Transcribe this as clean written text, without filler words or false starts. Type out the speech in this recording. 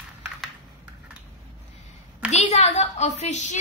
These are the official